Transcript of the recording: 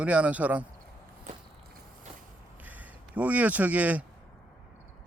요리하는 사람. 여기에 저게.